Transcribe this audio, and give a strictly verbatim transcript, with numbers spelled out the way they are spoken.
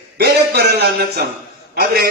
ಬೇರೆ ಬರಲ್ಲ ಅನ್ನೋದು ಸಮ. ಆದ್ರೆ.